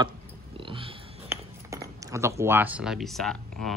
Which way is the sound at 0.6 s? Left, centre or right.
Centre.